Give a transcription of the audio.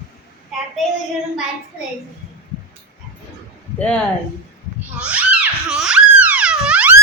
তাতে ওই জন্য বাড়ি চলে এসেছি। তাই?